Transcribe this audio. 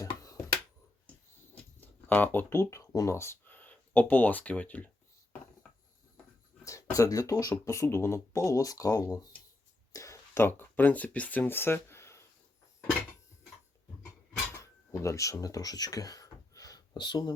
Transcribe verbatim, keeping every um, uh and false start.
А отут у нас ополаскиватель. Це для того, щоб посуду воно полоскало. Так, в принципі, з цим все. Далі ми трошечки засунемо.